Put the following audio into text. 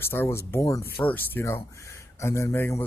Star was born first, you know, and then Megan was.